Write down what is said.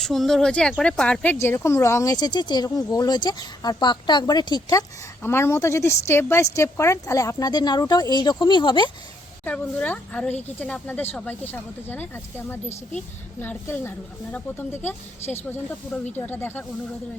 সুন্দর হয়েছে, একবারে পারফেক্ট, যেরকম রং এসেছে সেরকম গোল হয়েছে, আর পাকটা একবারে ঠিকঠাক। আমার মতো যদি step by step করেন তাহলে আপনাদের নাড়ুটাও এইরকমই হবে। নমস্কার বন্ধুরা, আরোহী কিচেনে আপনাদের সবাইকে স্বাগত জানাই। আজকে আমার রেসিপি নারকেল নাড়ু। আপনারা প্রথম থেকে শেষ পর্যন্ত পুরো ভিডিওটা দেখার অনুরোধ রইল।